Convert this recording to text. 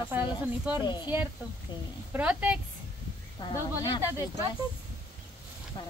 Para los uniformes, ¿cierto? Sí. Protex. Para dos bolitas de Protex. Para